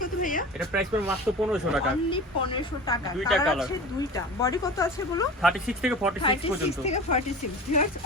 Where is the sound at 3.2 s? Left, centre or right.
Centre.